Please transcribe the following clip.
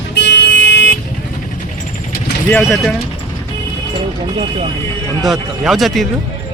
ಇದು ಯಾವ ಜಾತಿ ಅಣ್ಣ? 1.10. ಯಾವ ಜಾತಿ ಇದು?